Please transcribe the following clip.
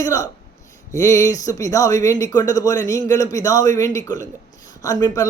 இயேசு பிதாவை வேண்டிக் கொண்டது போல நீங்களும் பிதாவை வேண்டிக் கொள்ளுங்கள். அன்பின்.